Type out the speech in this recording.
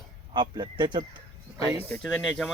आपल्या त्याच्यात काही त्याच्यात आणि याच्यामध्ये.